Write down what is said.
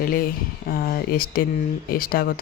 ಹೇಳಿ ಎಷ್ಟಾಗುತ್ತೆ.